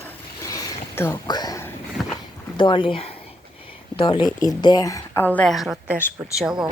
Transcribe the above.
Так, далі іде Алегро теж почало.